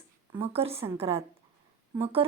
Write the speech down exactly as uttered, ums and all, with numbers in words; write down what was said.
Makar Sankrant. Makar.